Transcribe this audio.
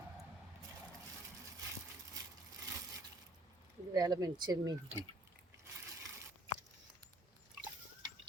இது வேலை மீன், செம்மீன்.